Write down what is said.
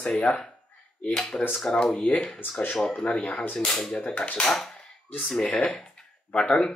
है यार, एक प्रेस कराओ ये इसका शार्पनर यहाँ से निकल जाता है कचरा, जिसमें है बटन।